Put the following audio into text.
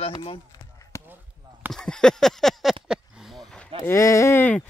Simón.